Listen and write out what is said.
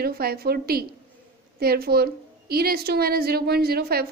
0.054 t. Therefore, e raised to minus 0.054.